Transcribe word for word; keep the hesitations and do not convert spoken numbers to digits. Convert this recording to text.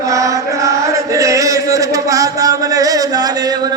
तुझे स्वरूप पाहता मन हे झाले.